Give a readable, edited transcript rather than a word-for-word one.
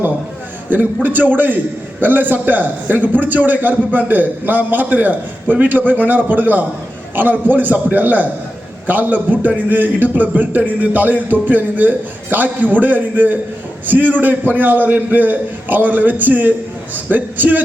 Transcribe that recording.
எனக்கு பிடிச்ச உடை வெள்ளை சட்டை, எனக்கு பிடிச்ச உடை கருப்பு பேண்ட்டு, நான் மாத்திரேன், போய் வீட்டில் போய் கொஞ்ச நேரம் படுக்கலாம். ஆனால் போலீஸ் அப்படி அல்ல. காலில் பூட் அணிந்து, இடுப்பில் பெல்ட் அணிந்து, தலையில் தொப்பி அணிந்து, காக்கி உடை அணிந்து, சீருடை பணியாளர் என்று அவர்களை வச்சு வச்சு.